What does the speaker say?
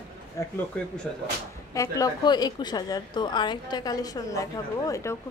1,21,000। 1,21,000। তো আরেকটা কালেকশন দেখাবো, এটাও খুব।